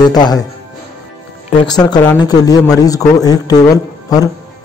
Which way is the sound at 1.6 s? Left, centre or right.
Centre.